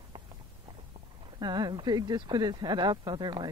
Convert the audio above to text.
Pig just put his head up, otherwise.